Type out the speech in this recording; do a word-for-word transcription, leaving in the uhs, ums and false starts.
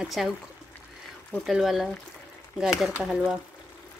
अच्छा होटल वाला गाजर का हलवा।